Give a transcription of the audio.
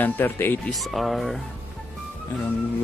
38 SR. Merong